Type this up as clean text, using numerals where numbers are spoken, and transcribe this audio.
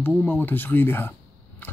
وتشغيلها.